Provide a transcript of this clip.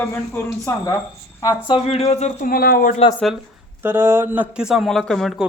Comment करून सांगा. आजचा व्हिडिओ जर तुम्हाला आवडला असेल तर नक्कीच आम्हाला कमेंट करून.